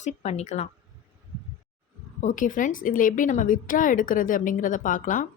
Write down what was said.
பண்ணிக்கலாம். Okay friends, இதில் எப்படி நம்ம வித்ட்ரா எடுக்கிறது அப்படிங்கிறத பார்க்கலாம்.